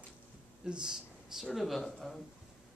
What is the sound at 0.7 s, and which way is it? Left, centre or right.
Speech, centre.